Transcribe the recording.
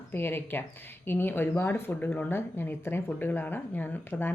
പേരയ്ക്ക. ഇനി ഒരുപാട് ഫുഡുകളുണ്ട്. ഞാൻ ഇത്രയും ഫുഡുകളാണ് ഞാൻ പ്രധാന.